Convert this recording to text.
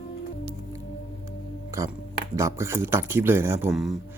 ครับดับก็คือตัดคลิปเลยนะครับผม